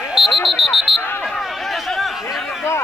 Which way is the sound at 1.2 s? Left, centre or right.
Centre.